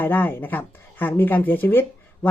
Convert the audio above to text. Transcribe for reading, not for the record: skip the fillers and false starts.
ายได้นะครับ หากมีการเสียชีวิต